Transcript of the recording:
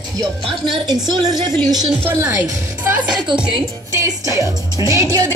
Your partner in solar revolution for life. Faster cooking, tastier. Radio.